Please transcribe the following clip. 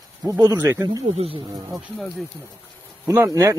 Bu bodur zeytin. Bu bodur zeytin. Bak şuna zeytine bak. Bunlar ne?